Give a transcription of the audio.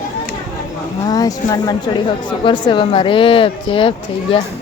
હા, માન માન ચડી હકશું કરશે હવે મારે ચેપ થઈ ગયા.